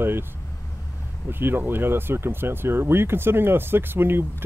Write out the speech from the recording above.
Which you don't really have that circumstance here. Were you considering a 6 when you